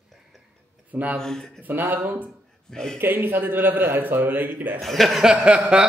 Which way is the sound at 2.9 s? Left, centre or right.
Right.